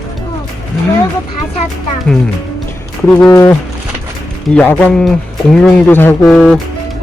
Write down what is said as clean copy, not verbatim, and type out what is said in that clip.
그리고 다 샀다. 그리고 이 야광 공룡도 사고.